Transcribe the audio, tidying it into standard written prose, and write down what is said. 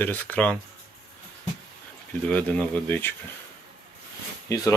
Через кран підведена водичка. І зразу.